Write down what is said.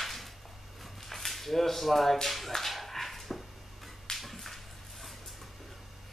Just like that.